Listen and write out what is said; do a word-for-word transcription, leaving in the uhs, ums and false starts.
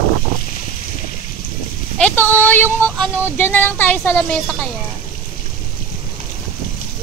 Ito oh, yung ano, dyan na lang tayo sa lamesa kaya.